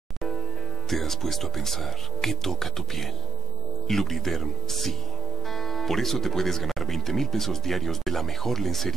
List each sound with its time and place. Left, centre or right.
0.8 s speech: centre